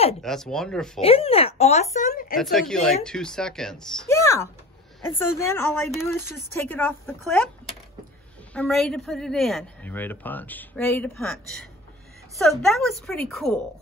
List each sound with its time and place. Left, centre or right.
0.2 s speech: centre
1.0 s speech: left
2.3 s a woman's voice: centre
6.1 s speech: centre
8.5 s speech: centre
12.4 s speech: centre